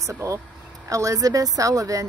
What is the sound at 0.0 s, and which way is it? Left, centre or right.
Speech, right.